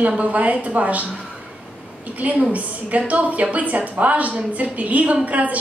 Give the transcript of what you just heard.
Бывает важно. И клянусь, готов я быть отважным, терпеливым, красочным.